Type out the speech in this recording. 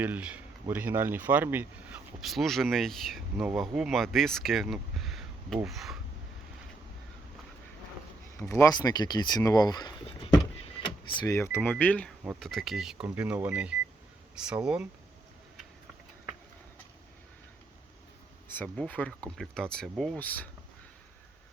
В оригінальній фарбі, обслужений, нова гума, диски. Ну, був власник, який цінував свій автомобіль. От такий комбінований салон. Сабвуфер, комплектація Bose.